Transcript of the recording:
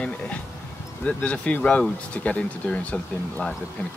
There's a few roads to get into doing something like the Pinnacle.